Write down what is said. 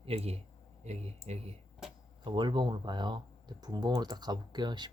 여기, 여기, 여기. 월봉으로 봐요. 분봉으로 딱 가볼게요.